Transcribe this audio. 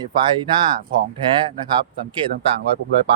ไฟหน้าของแท้นะครับ สังเกตต่างๆ รอยปงรอยป